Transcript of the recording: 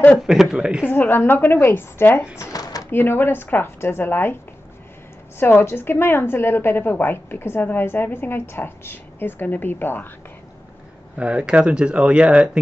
Fair play. Because I'm not going to waste it. You know what us crafters are like. So just give my hands a little bit of a wipe, because otherwise everything I touch is going to be black. Catherine says, oh yeah, I think.